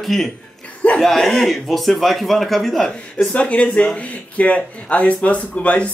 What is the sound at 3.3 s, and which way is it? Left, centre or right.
Speech, left.